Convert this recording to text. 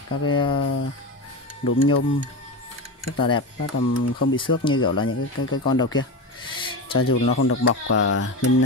Các cái đúm nhôm rất là đẹp, rất là không bị xước như kiểu là những cái con đầu kia. Cho dù nó không được bọc bên.